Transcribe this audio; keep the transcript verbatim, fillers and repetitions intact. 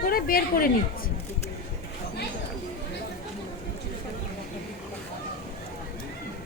করে বের করে নিচ্ছি।